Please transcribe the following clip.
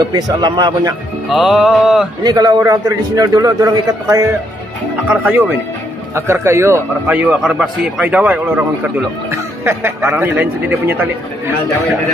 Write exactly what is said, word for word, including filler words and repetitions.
Pis lama banyak. Oh. Ini kalau orang tradisional dulu, orang ikat pakai akar kayu ini. Akar kayu. Akar kayu, akar basi, pakai dawai kalau orang ikat dulu. Sekarang ni lain sudah dia punya tali.